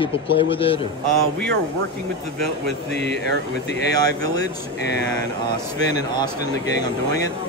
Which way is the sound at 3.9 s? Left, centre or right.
Centre.